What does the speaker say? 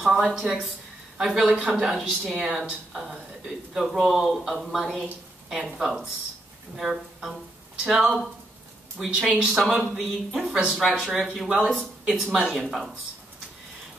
Politics, I've really come to understand the role of money and votes. Until we change some of the infrastructure, if you will, it's money and votes.